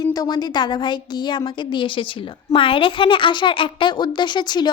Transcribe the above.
তোমাদের দাদাভাই গিয়ে আমাকে দিয়ে এসেছিল। মায়ের এখানে আসার একটাই উদ্দেশ্য ছিল।